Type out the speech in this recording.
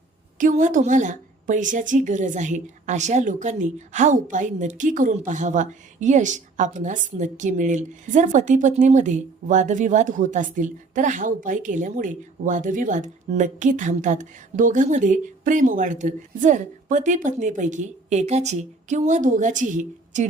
किंवा तुम्हाला पैशाची गरज आहे, अशा लोकांनी हा उपाय नक्की करून पाहावा. यश आपणास नक्की मिळेल. जर पती पत्नीमध्ये वादविवाद होत असतील तर हा उपाय केल्यामुळे वादविवाद नक्की थांबतात, दोघांमध्ये प्रेम वाढतं. जर पती पत्नीपैकी एकाची किंवा दोघाचीही चिड